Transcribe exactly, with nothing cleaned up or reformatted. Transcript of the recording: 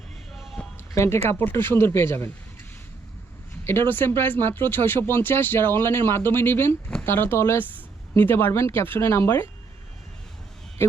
প্যান্টের কাপড়টা সুন্দর পেয়ে যাবেন। এটারও সেম প্রাইস মাত্র ছয়শো পঞ্চাশ। যারা অনলাইনের মাধ্যমে নেবেন তারা তো অলওয়েজ নিতে পারবেন ক্যাপশনের নাম্বারে।